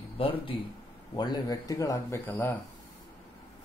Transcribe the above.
ಬರ್ದು ಒಳ್ಳೆ ವ್ಯಕ್ತಿಗಳಾಗಬೇಕಲ್ಲ.